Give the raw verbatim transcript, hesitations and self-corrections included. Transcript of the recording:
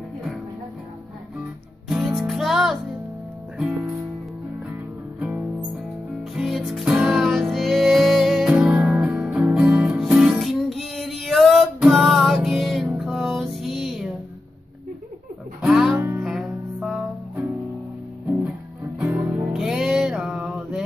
Kids Closet. Kids Closet. You can get your bargain clothes here for about half off. Get all that.